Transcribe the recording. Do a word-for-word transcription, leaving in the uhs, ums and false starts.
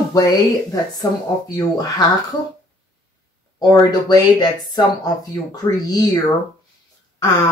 Way that some of you hack or the way that some of you career.